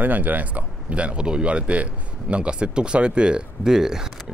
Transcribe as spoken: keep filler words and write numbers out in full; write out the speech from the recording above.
れないんじゃないですかみたいなことを言われて、なんか説得されて、で。